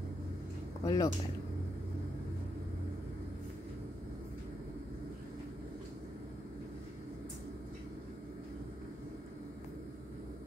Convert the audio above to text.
Colócalo.